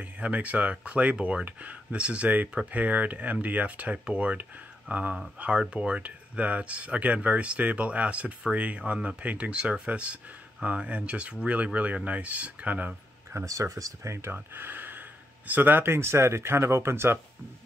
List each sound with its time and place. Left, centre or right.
0.0 s speech: right
13.5 s speech: right
14.3 s speech: right